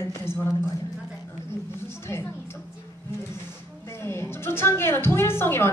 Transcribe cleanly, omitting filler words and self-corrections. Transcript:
대해서 말하는 거 아니야? 맞아요. 무슨 스타일? 통일성이 있었지? 네. 좀 초창기에는 통일성이 많이.